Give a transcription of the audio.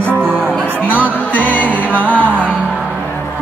No te van.